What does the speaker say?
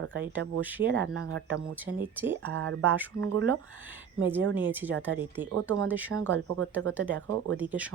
তরকারিটা বসিয়ে রান্নাঘরটা মুছে নিচ্ছি, আর বাসনগুলো মেজেও নিয়েছি যথারীতি। ও তোমাদের সঙ্গে গল্প করতে করতে দেখো ওদিকে।